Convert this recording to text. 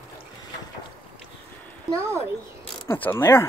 No. It's on there.